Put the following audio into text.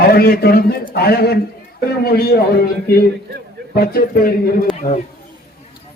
அவர்களை தொடர்ந்து அழகன் மொழி அவர்களுக்கு பச்சை பயிர் 20.